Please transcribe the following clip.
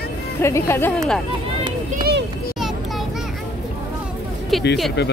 Credit card जाला। 20 रुपए।